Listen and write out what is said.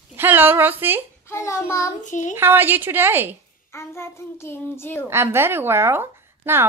Hello, Rosie. Hello, Mom. How are you today? I'm fine, thank you. I'm very well. Now,